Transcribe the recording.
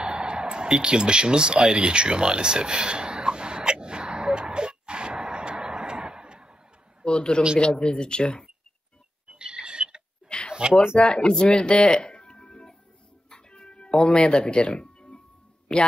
İlk yılbaşımız ayrı geçiyor maalesef. Bu durum biraz üzücü. Bu arada İzmir'de olmaya da bilirim.